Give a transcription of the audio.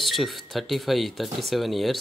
Just 35-37 years.